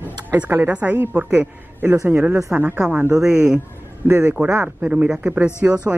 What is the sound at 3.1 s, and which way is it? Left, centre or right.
A woman's voice, centre.